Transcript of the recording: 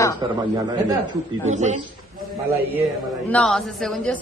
Estar mañana en el Chupi de Hueso. Mala idea, mala idea. No, o sea, según yo.